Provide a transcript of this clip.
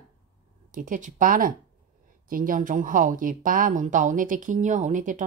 Ces thiaj tsis pab na. Ces nco ntsoov haus ces pab mus ntaus nej tej khib nyiab hauv nej tej roj.